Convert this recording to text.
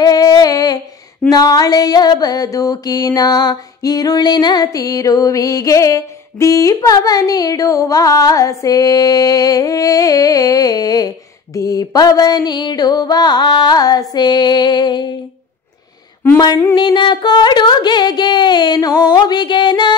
ನಾಳೆಯ ಬದುಕಿನ ಇರುಳಿನ ತಿರುವಿಗೆ ದೀಪವ ನೀಡುವಾಸೆ, ದೀಪವ ನೀಡುವಾಸೆ. ಮಣ್ಣಿನ ಕೊಡುಗೆಗೆ ನೋವಿಗೆ.